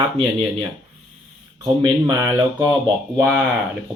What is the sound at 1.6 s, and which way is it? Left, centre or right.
Speech, centre.